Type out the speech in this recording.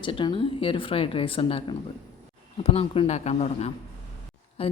വെച്ചിട്ടാണ് ഈ ഒരു ഫ്രൈഡ് റൈസ് ഉണ്ടാക്കുന്നത്. അപ്പോൾ നമുക്ക് ഉണ്ടാക്കാൻ തുടങ്ങാം.